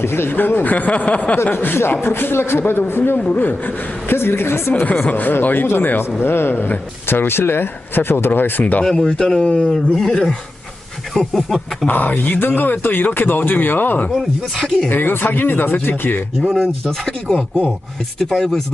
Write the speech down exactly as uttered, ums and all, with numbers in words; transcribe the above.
진짜 이거는 그러니까 이제 앞으로 캐딜락 제발 좀 후면부를 계속 이렇게 갔으면 좋겠어요. 네, 어, 너무 이쁘네요. 잘 네. 네. 자, 그리고 실내 살펴보도록 하겠습니다. 네, 뭐 일단은 룸미러. 아, 이 등급에 또 이렇게 넣어주면 이거는 이거 사기예요. 네, 이거 사기입니다, 솔직히. 이거는 진짜 사기인 것 같고 엑스티파이브에서도.